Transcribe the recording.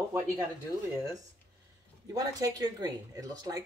What you got to do is you want to take your green. It looks like